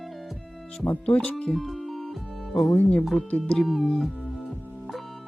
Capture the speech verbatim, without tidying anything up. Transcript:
Шматочки повинні бути дрібні.